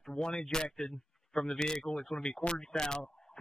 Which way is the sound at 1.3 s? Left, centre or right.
Centre.